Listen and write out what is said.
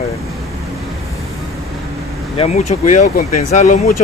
Ya mucho cuidado con tensarlo mucho.